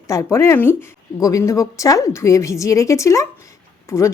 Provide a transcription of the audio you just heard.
তারপরে আমি গোবিন্দভোগ চাল ধুয়ে ভিজিয়ে রেখেছিলাম, পুরো।